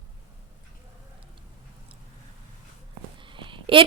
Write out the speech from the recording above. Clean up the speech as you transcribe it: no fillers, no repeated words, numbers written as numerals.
এর।